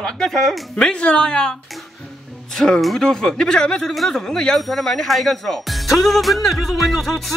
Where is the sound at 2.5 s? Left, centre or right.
Centre.